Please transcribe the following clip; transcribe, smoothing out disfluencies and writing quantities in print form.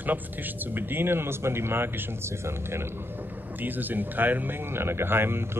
Knopftisch zu bedienen, muss man die magischen Ziffern kennen. Diese sind Teilmengen einer geheimen